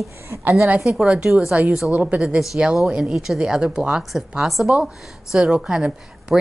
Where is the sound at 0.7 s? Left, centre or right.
Centre.